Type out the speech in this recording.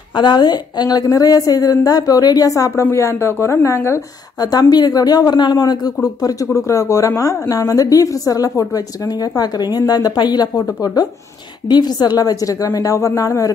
அதாவது எங்களுக்கு நிறைய செய்திருந்தால் இப்போ ஒரேடியாக சாப்பிட முடியாதுன்ற கோரம் நாங்கள் தம்பி இருக்கிறபடியாக ஒவ்வொரு நாளும் அவனுக்கு பொரிச்சு கொடுக்குற கோரமாக நான் வந்து டீப் ஃப்ரிசரில் போட்டு வச்சுருக்கேன். நீங்கள் பார்க்குறீங்க, இந்த பையில் போட்டு போட்டு டீப் ஃப்ரிசரில் வச்சுருக்கிறோம். இந்த ஒவ்வொரு நாளும்.